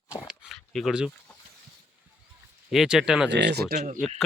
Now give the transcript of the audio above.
ఇక్కడ చూ, ఏ చెట్టు అయినా చూసుకోవచ్చు. ఎక్కడ.